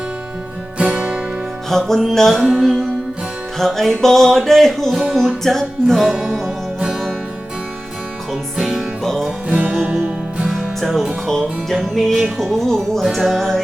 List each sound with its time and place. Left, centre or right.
0.8 s music: right
1.7 s music: centre
8.3 s music: centre
9.0 s music: centre
9.6 s music: right
10.5 s music: centre
13.0 s music: centre